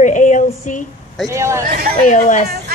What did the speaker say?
ALC? ALS. ALS.